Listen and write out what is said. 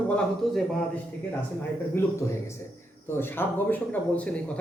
বলা হতো যে বাংলাদেশ থেকে রাসেল ভাইপার বিলুপ্ত হয়ে গেছে। তো সাপ গবেষকরা বলছেন এই কথা।